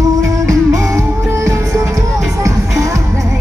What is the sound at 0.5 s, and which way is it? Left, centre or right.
Music, right.